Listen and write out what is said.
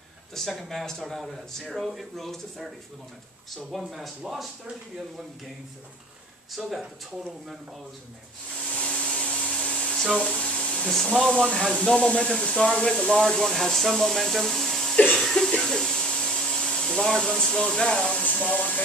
The second mass started out at 0, it rose to 30 for the momentum. So one mass lost 30, the other one gained 30. So that the total momentum always remains. So the small one has no momentum to start with, the large one has some momentum. The large one slows down, the small one takes